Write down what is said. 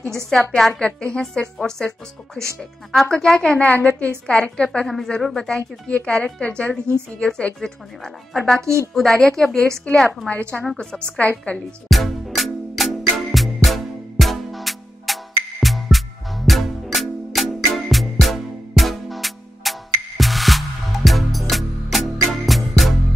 कि जिससे आप प्यार करते हैं सिर्फ और सिर्फ उसको खुश देखना। आपका क्या कहना है अंगद के इस कैरेक्टर पर, हमें जरूर बताएं, क्योंकि ये कैरेक्टर जल्द ही सीरियल से एग्जिट होने वाला है। और बाकी उदारिया की अपडेट्स के लिए आप हमारे चैनल को सब्सक्राइब कर लीजिए।